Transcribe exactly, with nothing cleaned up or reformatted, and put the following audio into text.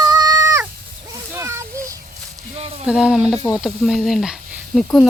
അപ്പോൾ അതാ നമ്മുടെ പോത്തപ്പം മരുന്നുണ്ട മിക്കു.